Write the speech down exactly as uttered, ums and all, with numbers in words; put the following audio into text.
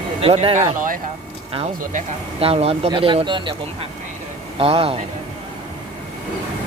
ลดได้ไหม เก้าร้อยครับ เอา สุดไหมครับ เก้าร้อยก็ไม่ได้ลด เกินเดี๋ยวผมหักให้เลย อ๋อ ให้เลย